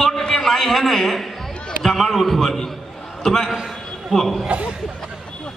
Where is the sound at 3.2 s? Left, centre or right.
Centre.